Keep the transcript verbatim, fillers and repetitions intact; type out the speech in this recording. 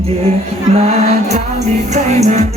มาตามที่ใครมา